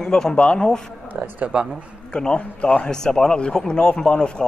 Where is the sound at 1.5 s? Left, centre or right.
Right.